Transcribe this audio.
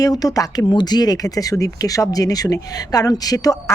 তো তাকে মজিয়ে রেখেছে সুদীপকে সব জেনে শুনে, কারণ সে তো।